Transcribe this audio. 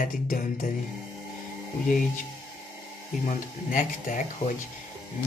Lehet itt dönteni. Ugye így, úgymond nektek, hogy.